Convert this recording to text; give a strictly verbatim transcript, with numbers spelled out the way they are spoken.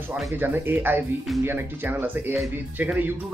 অনেকে জানে এআইভি, ইন্ডিয়ান একটি চ্যানেল আছে এআইভি, সেখানে ইউটিউব।